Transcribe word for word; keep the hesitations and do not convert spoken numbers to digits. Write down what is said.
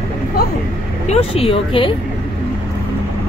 Oh, Yoshi, you okay?